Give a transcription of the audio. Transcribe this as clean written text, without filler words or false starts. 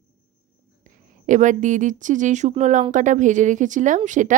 এবার দিয়ে দিচ্ছি যেই শুকনো লঙ্কাটা ভেজে রেখেছিলাম সেটা।